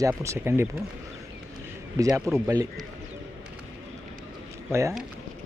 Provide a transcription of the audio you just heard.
Bijapur second depot, Bijapur Hubballi via.